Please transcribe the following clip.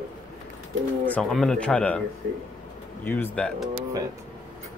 So I'm gonna try to use that FET.